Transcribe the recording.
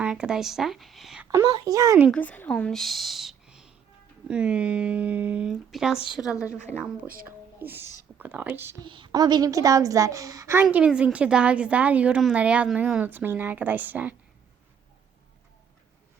Arkadaşlar. Ama yani güzel olmuş. Biraz şuraları falan boş kalmış. O kadar. Ama benimki daha güzel. Hangimizinki daha güzel, yorumlara yazmayı unutmayın arkadaşlar.